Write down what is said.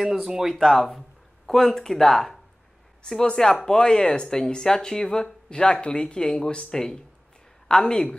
Menos 1 oitavo. Quanto que dá? Se você apoia esta iniciativa, já clique em gostei. Amigos,